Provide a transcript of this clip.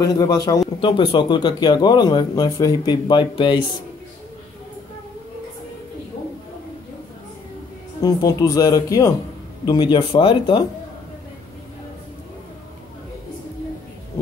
A gente vai baixar um. Então, pessoal, clica aqui agora no FRP Bypass 1.0 aqui, ó, do Mediafire, tá?